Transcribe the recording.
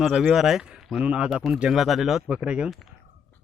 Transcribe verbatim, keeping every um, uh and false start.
रविवार आहे म्हणून आज आपण जंगलात आलेलो आहोत बकऱ्या घेऊन.